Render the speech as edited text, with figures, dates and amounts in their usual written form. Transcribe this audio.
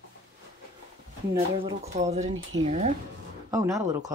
Another little closet in here. Oh, not a little closet.